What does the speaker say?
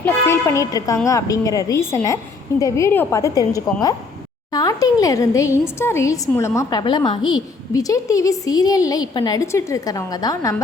Feel பண்ணிகிட்டு இருக்காங்க அப்படிங்கிற ரீசனை இந்த வீடியோ பார்த்து தெரிஞ்சுக்கோங்க. ஸ்டார்டிங்கில் இருந்து இன்ஸ்டா ரீல்ஸ் மூலமாக பிரபலமாகி விஜய் டிவி சீரியலில் இப்போ நடிச்சிட்டு இருக்கிறவங்க தான் நம்ம.